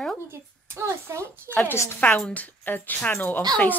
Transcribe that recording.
You did. Oh, thank you. I've just found a channel on Facebook.